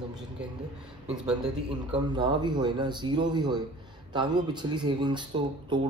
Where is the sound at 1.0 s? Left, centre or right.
Centre.